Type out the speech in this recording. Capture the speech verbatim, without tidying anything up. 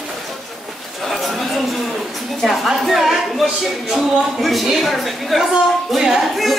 자, 아트한 심주원 대표님, 화성 노야.